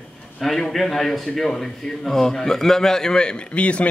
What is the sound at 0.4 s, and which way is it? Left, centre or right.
A man's voice, centre.